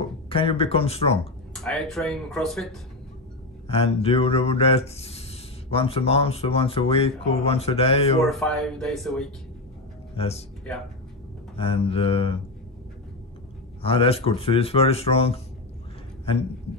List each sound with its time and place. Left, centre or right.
0.3 s speech: centre
1.5 s speech: centre
3.6 s speech: centre
8.3 s speech: centre
10.1 s speech: centre
11.5 s speech: centre
13.8 s speech: centre